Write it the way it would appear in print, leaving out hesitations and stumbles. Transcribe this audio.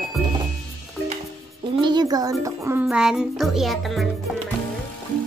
Ini juga untuk membantu ya teman-teman.